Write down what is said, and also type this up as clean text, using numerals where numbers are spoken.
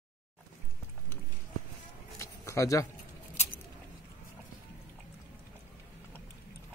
खाजा।